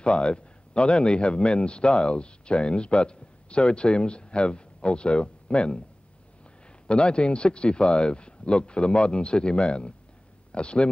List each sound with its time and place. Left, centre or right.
0.0 s a man's voice: left
6.9 s a man's voice: left